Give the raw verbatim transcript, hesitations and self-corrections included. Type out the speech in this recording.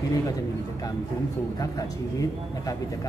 ที่นี่ก็จะมีกิจกรรมฟื้นฟูทักษะชีวิตนะครับกิจกรรม